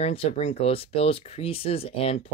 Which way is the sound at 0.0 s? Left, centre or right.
Left.